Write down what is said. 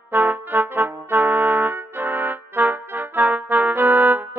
(no speech)